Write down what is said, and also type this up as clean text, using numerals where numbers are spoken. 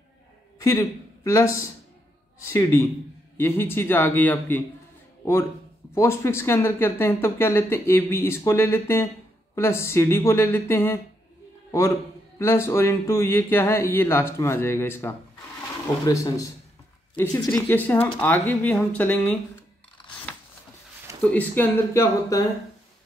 फिर plus CD, यही चीज़ आ गई आपकी। और पोस्टफिक्स के अंदर करते हैं तब क्या लेते हैं, AB इसको ले लेते हैं, प्लस CD को ले लेते हैं, और प्लस और इंटू ये क्या है, ये लास्ट में आ जाएगा इसका ऑपरेशंस। इसी तरीके से हम आगे भी हम चलेंगे तो इसके अंदर क्या होता है।